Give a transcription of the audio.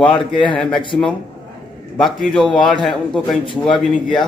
Ward के हैं maximum, बाकी जो वार्ड हैं उनको कहीं छुआ भी नहीं गया।